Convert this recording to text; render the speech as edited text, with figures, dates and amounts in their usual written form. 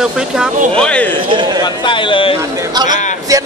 ฟิตครับ โอ้ยหวันไส้เลย เอาละเซียน